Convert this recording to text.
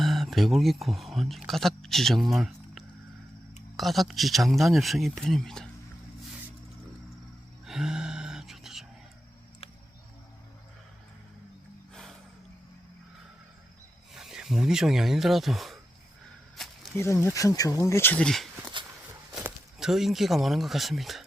배골 깊고 완전 까닥지, 정말 까닥지 장단엽성 잎편입니다. 아, 좋다 좋아. 무늬종이 아니더라도 이런 엽성 좋은 개체들이 더 인기가 많은 것 같습니다.